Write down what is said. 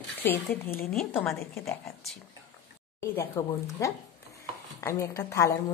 ট্রেতে ঢেলে নিয়ে তোমাদেরকে দেখাচ্ছি। এই দেখো বন্ধুরা, আমি একটা থালার মধ্যে।